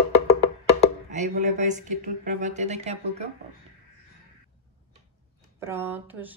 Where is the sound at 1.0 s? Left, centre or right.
Centre.